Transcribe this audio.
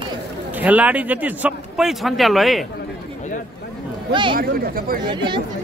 खेलाडी जति सबै छन् त्यहाँ ल है।